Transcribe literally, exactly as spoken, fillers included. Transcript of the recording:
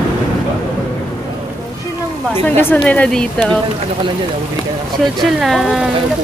Chill lang ba? Gusto gusto nila dito. Ano ka lang dyan, bumili ka ng Chill-chill lang.